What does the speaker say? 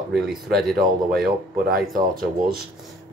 Really threaded all the way up, but I thought I was.